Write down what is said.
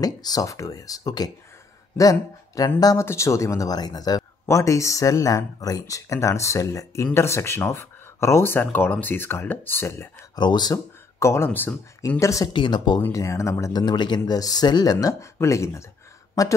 Softwares. Okay, then രണ്ടാമത്തെ ചോദ്യം എന്ന് പറയുന്നത് what is cell and range? എന്താണ് cell? Intersection of rows and columns is called cell. റോസും കോളംസും ഇന്റർസെക്റ്റ് ചെയ്യുന്ന പോയിന്റിനെയാണ് നമ്മൾ എന്തെന്ന് വിളിക്കുന്നത്? സെൽ എന്ന് വിളിക്കുന്നത്. മറ്റൊരു